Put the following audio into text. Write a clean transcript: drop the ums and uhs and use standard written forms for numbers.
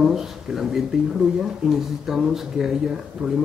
Que el ambiente influya y necesitamos que haya problemas.